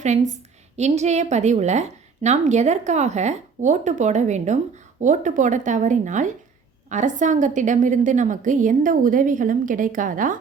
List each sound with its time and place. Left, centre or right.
0.8 s a woman's voice: right